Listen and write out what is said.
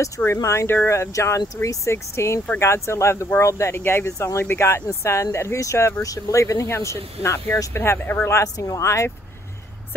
Just a reminder of John 3:16, for God so loved the world that he gave his only begotten Son, that whosoever should believe in him should not perish but have everlasting life.